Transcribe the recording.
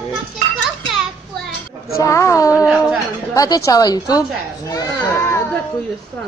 Ma che cos'è questo? Ciao! Fate ciao a YouTube. Ho detto io.